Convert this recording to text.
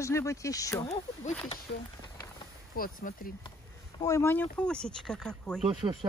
Должны быть еще. Могут быть еще. Вот, смотри. Ой, манюпусечка какой. То, что.